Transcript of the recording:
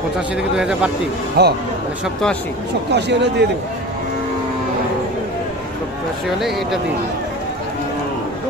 85 থেকে 2000 বাড়তি। হ্যাঁ। মানে 87। 87 হলে দিয়ে দেবো। 87 হলে এটা দিয়ে দেবো।